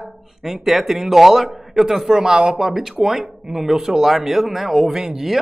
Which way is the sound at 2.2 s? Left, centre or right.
Centre.